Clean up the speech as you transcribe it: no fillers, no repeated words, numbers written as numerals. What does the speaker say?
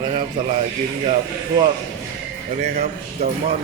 นะครับสลายกินกับพวก อันนี้ครับแซลมอน